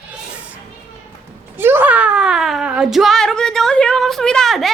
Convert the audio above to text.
유하! 좋아, 여러분 안녕하세요. 반갑습니다. 네.